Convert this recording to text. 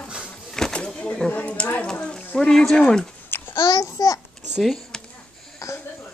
What are you doing? See?